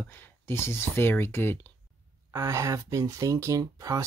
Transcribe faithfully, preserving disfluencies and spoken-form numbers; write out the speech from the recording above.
This is very good. I have been thinking,